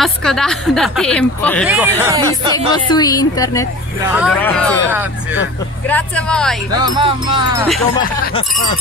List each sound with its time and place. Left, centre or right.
0.0 s speech: centre
2.9 s speech: centre
4.0 s speech: centre
6.7 s speech: centre
8.0 s speech: centre